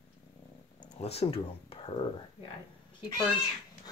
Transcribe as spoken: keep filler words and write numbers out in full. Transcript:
Listen to him purr. Yeah, he purrs.